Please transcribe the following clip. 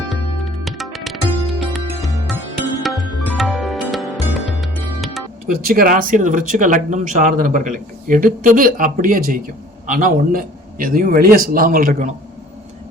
விருச்சிக ராசி அல்லது விருச்சிக லக்னம் சார்ந்த நபர்களுக்கு எடுத்தது அப்படியே ஜெயிக்கும். ஆனால் ஒன்று, எதையும் வெளியே சொல்லாமல் இருக்கணும்.